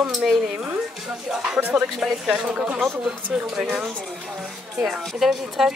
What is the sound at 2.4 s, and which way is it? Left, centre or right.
Speech, right.